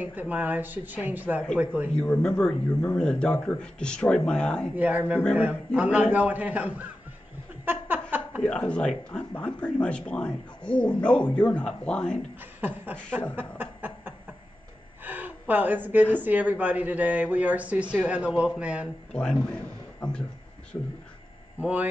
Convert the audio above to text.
That my eyes should change that quickly. You remember the doctor destroyed my eye? Yeah, I remember him. I'm not going to him. Yeah, I was like, I'm pretty much blind. Oh, no, you're not blind. Shut up. Well, it's good to see everybody today. We are Susu and the Wolfman. Blind man. I'm so. Moi.